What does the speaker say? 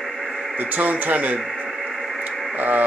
The tone kind of